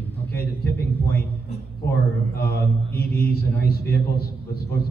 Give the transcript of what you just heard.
Okay, the tipping point for EVs and ICE vehicles was supposed to